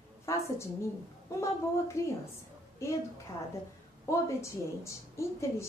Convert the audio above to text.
Faça de mim uma boa criança, educada, obediente, inteligente.